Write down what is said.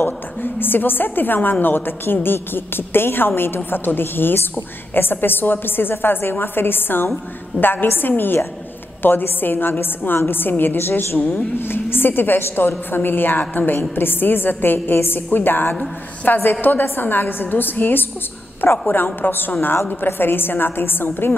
Nota. Se você tiver uma nota que indique que tem realmente um fator de risco, essa pessoa precisa fazer uma aferição da glicemia. Pode ser uma glicemia de jejum. Se tiver histórico familiar também precisa ter esse cuidado, fazer toda essa análise dos riscos, procurar um profissional, de preferência na atenção primária.